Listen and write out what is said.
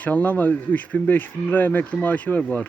Anlama, 3000-5000 lira emekli maaşı var bu.